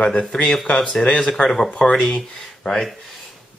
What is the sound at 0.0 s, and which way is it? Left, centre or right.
Speech, left.